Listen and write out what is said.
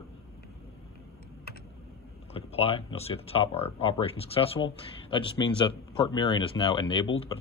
Click apply. You'll see at the top our operation successful. That just means that port mirroring is now enabled, but